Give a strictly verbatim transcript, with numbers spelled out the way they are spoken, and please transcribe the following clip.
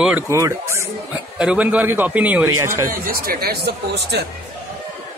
Good good. Ruban Kumar की copy नहीं हो रही आजकल। Just attach the poster.